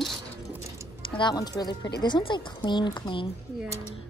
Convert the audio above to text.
That one's really pretty. This one's like clean, clean. Yeah.